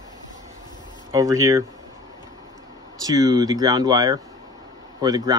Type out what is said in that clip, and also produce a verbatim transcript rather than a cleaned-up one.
Over here to the ground wire, or the ground.